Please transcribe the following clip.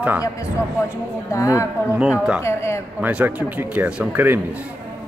Tá. E a pessoa pode mudar, colocar montar. O que é, Mas aqui o que que é? São cremes?